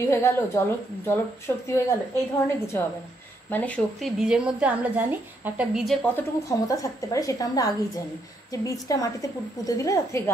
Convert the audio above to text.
হয়ে গেল, জলশক্তি হয়ে গেল, এই ধরনের কিছু হবে না। মানে শক্তি বীজের মধ্যে আমরা জানি একটা বীজের কতটুকু ক্ষমতা থাকতে পারে, সেটা আমরা আগেই জানি যে বীজটা মাটিতে পুঁতে দিলে তার থেকে।